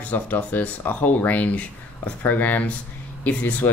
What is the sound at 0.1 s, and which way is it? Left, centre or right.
Speech, left.